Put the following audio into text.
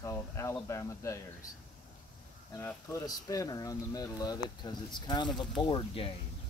Called Alabama Dares. And I put a spinner on the middle of it because it's kind of a board game.